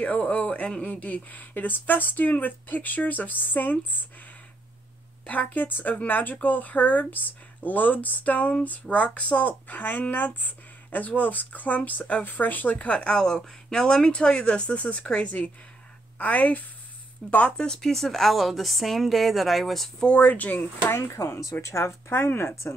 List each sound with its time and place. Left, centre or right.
0.0 s speech: left
5.2 s speech: left
9.7 s speech: left
12.7 s speech: left
13.1 s speech: centre; by 16.6 s left
17.2 s a woman's voice: centre
20.1 s speech: left
20.9 s speech: left
22.1 s speech: left